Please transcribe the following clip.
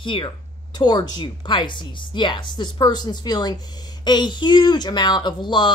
Here, towards you, Pisces. Yes, this person's feeling a huge amount of love.